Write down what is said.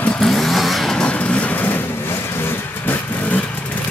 (no speech)